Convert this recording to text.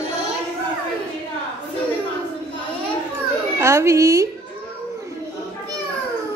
अभी।